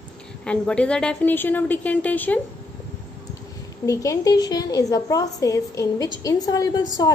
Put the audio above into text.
And what is the definition of decantation? Decantation is a process in which insoluble